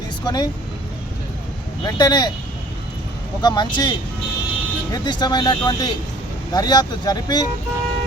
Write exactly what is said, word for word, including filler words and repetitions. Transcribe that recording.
తీసుకొని వెంటనే ఒక మంచి నిర్దిష్టమైనటువంటి దర్యాప్తు జరిపి.